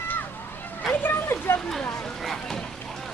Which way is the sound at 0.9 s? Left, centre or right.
Left.